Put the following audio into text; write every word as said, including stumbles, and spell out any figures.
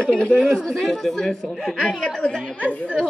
がとうございます。とんでもないです、本当に。ありがとうございます。